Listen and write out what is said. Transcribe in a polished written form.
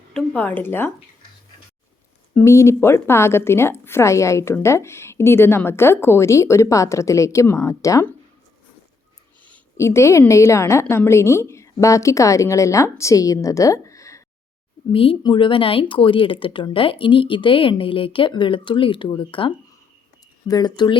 ഒട്ടും പാടില്ല. മീനിപ്പോൾ പാകത്തിന് ഫ്രൈ ആയിട്ടുണ്ട്. ഇനി ഇത് നമുക്ക് കോരി ഒരു പാത്രത്തിലേക്ക് മാറ്റാം. ഇതേ എണ്ണയിലാണ് നമ്മളിനി ബാക്കി കാര്യങ്ങളെല്ലാം ചെയ്യുന്നത്. മീൻ മുഴുവനായും കോരിയെടുത്തിട്ടുണ്ട്. ഇനി ഇതേ എണ്ണയിലേക്ക് വെളുത്തുള്ളി ഇട്ട് കൊടുക്കാം. വെളുത്തുള്ളി.